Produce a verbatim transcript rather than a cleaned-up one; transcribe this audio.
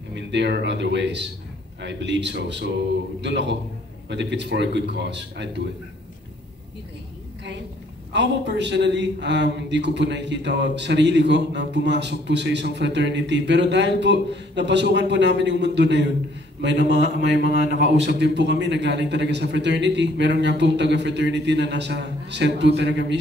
I mean, there are other ways. I believe so. So, dun ako. But if it's for a good cause, I'd do it. Okay. Kyle? Ako po personally, um, hindi ko po nakikita sarili ko na pumasok po sa isang fraternity. Pero dahil po napasukan po namin yung mundo na yun, may, na mga, may mga nakausap din po kami na galing talaga sa fraternity. Meron nga po taga-fraternity na nasa set po talaga mismo.